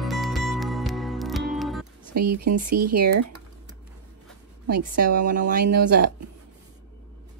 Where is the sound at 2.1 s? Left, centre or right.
Right.